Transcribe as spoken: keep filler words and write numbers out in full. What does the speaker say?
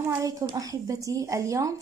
عليكم أحبتي. اليوم.